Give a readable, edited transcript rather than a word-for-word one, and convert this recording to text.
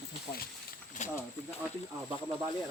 Oh, tignan, oh, tignan, oh, baka mabali.